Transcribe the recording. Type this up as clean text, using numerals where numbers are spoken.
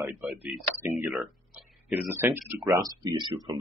By the singular. It is essential to grasp the issue from